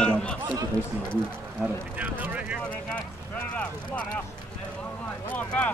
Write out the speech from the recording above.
Second baseman Luke Adams. Come on, Al. Come on, fast.